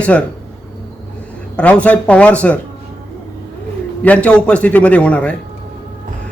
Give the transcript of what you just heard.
Sir, Raosaheb Pawar sir यांच्या उपस्थितीमध्ये होणार आहे.